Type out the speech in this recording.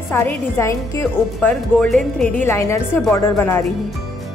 सारी डिज़ाइन के ऊपर golden 3D liner से बॉर्डर बना रही हूँ।